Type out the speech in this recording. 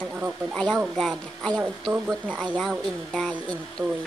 urupod. Ayaw gad. Ayaw igtugot nga ayaw, inday, intoy.